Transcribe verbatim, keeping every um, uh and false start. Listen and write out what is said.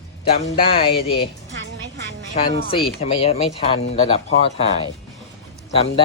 จำได้ดิ ทันไหมทันไหม ทันสิทำไมจะไม่ทันระดับพ่อถ่ายจำได้